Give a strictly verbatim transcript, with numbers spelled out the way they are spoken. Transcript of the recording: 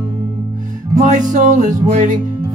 My soul is waiting.